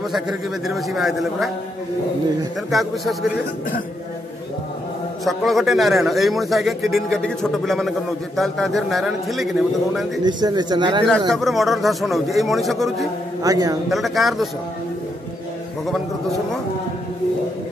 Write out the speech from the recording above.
ସାକ୍ଷୀରେ କି ବେଦୀରେ ବସି ବାହା ହେଇଥିଲେ ପୁରା। ତେଣୁ କାହାକୁ ବିଶ୍ୱାସ କରିବେ? ସକଳ ଘଟେ ନାରାୟଣ। ଏଇ ମଣିଷ ଆଜ୍ଞା କିଡନୀ କାଟିକି ଛୋଟ ପିଲାମାନଙ୍କର ନଉଛି, ତାହେଲେ ତା ଦେହରେ ନାରାୟଣ ଥିଲେ କି ନାହିଁ ମତେ କହୁନାହାନ୍ତି? ନିଶ୍ଚୟ ନିଶ୍ଚୟ ନାରାୟଣ। ରାସ୍ତା ଉପରେ ମର୍ଡର ଧର୍ଷଣ ହଉଛି, ଏଇ ମଣିଷ କରୁଛି ଆଜ୍ଞା। ତାହେଲେ ଏଟା କାହାର ଦୋଷ? ଭଗବାନଙ୍କର ଦୋଷ ନୁହଁ।